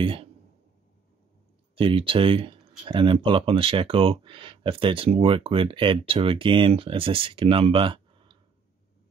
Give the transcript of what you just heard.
32, and then pull up on the shackle. If that didn't work, we'd add 2 again as a second number.